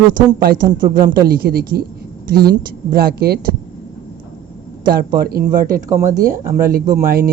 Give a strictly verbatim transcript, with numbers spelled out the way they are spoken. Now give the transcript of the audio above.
প্রথম পাইথন প্রোগ্রামটা লিখে দেখি। প্রিন্ট ব্র্যাকেট, তারপর ইনভার্টেড কমা দিয়ে আমরা লিখব মাই।